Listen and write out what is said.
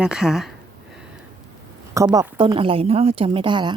นะคะ เขาบอกต้นอะไรเนาะจำไม่ได้ละ